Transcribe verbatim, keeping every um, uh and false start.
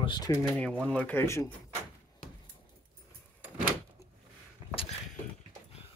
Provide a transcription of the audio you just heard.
There's too many in one location.